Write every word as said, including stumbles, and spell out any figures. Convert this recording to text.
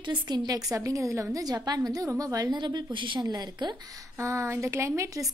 Risk index அப்படிங்கிறதுல வந்து Japan வந்து ரொம்ப வல்னரபிள் பொசிஷனில் இருக்குது. இந்த கிளைமேட் ரிஸ்க்.